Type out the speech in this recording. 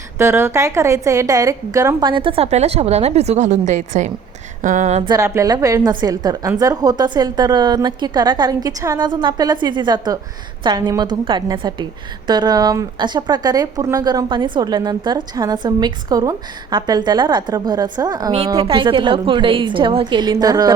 तर काय करायचं आहे, डायरेक्ट गरम पाण्यातच आपल्याला साबुदाणा भिजू घालून द्यायचं आहे जर आपल्याला वेळ नसेल तर. आणि जर होत असेल तर नक्की करा, कारण की छान अजून आपल्यालाच इझी जातं चाळणीमधून काढण्यासाठी. तर अशा प्रकारे पूर्ण गरम पाणी सोडल्यानंतर छान असं मिक्स करून आपल्याला त्याला रात्रभर असं मी इथे काय केलं, भिजत घालून ठेवायचं आहे. कुरडई जेव्हा केली ना. तर.